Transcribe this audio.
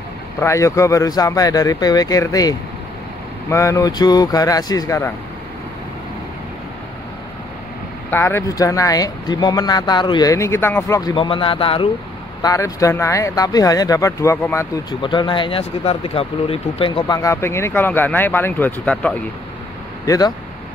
Prayogo baru sampai dari PW Kerti menuju garasi sekarang. Tarif sudah naik di momen Nataru ya. Ini kita ngevlog di momen Nataru. Tarif sudah naik tapi hanya dapat 2,7. Padahal naiknya sekitar 30.000 peng kopang kaping ini kalau nggak naik paling 2 juta tok iki. Ya toh?